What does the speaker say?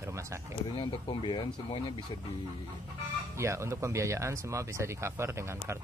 Rumah sakit. Artinya untuk pembiayaan semuanya bisa di Ya, untuk pembiayaan semua bisa di cover dengan kartu.